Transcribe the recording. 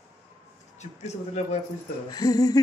चुपके से मतलब कोई कुछ तरह।